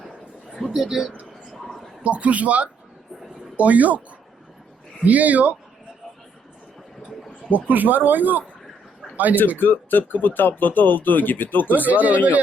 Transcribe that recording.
Bu dedi 9 var, 10 yok. Niye yok? 9 var, 10 yok. Aynı Tıpkı bu tabloda olduğu gibi 9 var, 10 yok.